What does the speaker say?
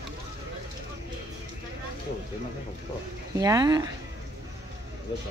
Yeah.